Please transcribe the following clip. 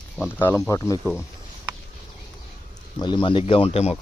కొంతకాలం పాటు మీకు మళ్ళీ మన్నిగ్గా ఉంటాయి మొక్కలు.